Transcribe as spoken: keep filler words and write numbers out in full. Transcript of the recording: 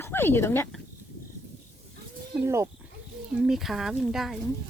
ห้อยอยู่ตรงเนี้ย มันหลบ มันมีขาวิ่งได้มั้ง